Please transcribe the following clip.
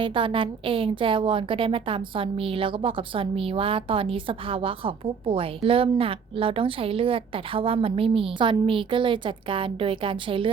ในตอนนั้นเองแจวอนก็ได้มาตามซอนมีแล้วก็บอกกับซอนมีว่าตอนนี้สภาวะของผู้ป่วย เริ่มหนักเราต้องใช้เลือด แต่ถ้าว่ามันไม่มีซอนมีก็เลยจัดการโดยการใช้เลือด